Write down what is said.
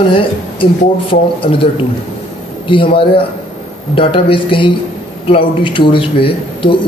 है import from another tool, कि हमारा डाटाबेस कहीं क्लाउड स्टोरेज पे है तो।